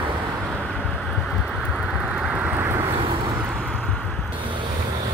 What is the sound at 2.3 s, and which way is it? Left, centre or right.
Vehicle, centre.